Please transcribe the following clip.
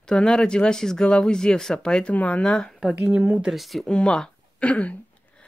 То она родилась из головы Зевса, поэтому она богиня мудрости, ума.